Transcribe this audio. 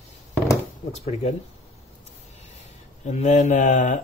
Looks pretty good. And then